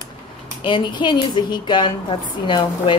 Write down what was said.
And you can use a heat gun. That's, you know, the way